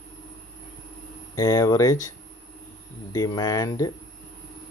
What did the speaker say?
Average demand.